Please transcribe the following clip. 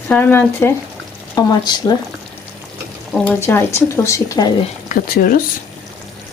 Fermente amaçlı olacağı için toz şeker de katıyoruz.